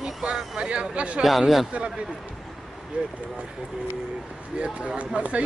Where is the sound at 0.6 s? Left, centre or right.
Right.